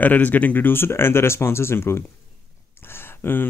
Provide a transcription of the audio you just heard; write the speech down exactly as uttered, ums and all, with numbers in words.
Error is getting reduced and the response is improving. Um,